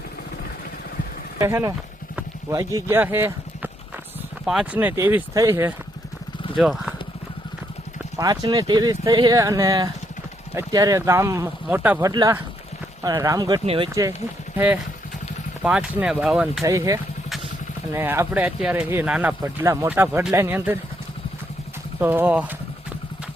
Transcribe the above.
હે ને વાગી ગયા છે, 5:23 થઈ છે. જો, 5:23 થઈ છે અને અત્યારે ગામ મોટા ભડલા અને રામગઢની વચ્ચે છે. 5:52 થઈ છે અને આપણે અત્યારે એ નાના ભડલા, મોટા ભડલાની અંદર તો.